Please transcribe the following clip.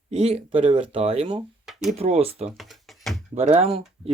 І перевертаємо. І просто беремо і.